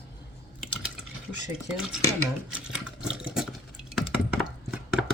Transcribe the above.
Bu şekil hemen.